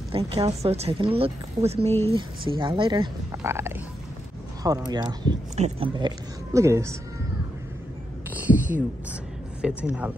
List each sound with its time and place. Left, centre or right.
0.1 s a woman's voice: right
8.3 s a sound: centre
9.6 s speech: centre